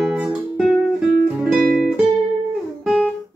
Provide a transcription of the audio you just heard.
(no speech)